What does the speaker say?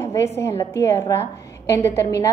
Veces en la Tierra en determinados